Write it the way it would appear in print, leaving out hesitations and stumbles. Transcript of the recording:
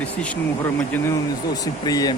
Пересічному громадянину не зовсім приємні.